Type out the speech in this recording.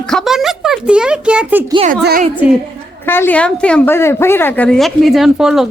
ખબર નથી પડતી હે ક્યાંથી ક્યાં જાય છે. ખાલી આમથી આમ બધે ફર્યા કરી, એકબીજાને ફોલો.